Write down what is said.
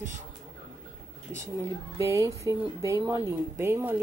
Deixando ele bem firme, bem molinho, bem molinho.